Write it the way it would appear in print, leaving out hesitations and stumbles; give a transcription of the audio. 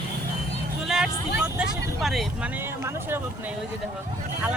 চলে আসছি পদ্মা সেতুর পারে, মানে মানুষের অভাব নেই। ওই যে দেখো।